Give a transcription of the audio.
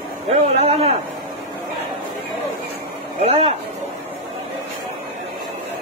哎，我来了，我来了。